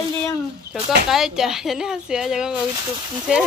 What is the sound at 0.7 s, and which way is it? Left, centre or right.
Speech, centre.